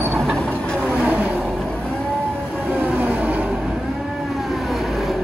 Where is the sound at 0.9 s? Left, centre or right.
Right.